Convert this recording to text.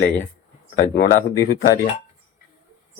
લઈએ. આજ મોડા સુધી સુતા રહ્યા.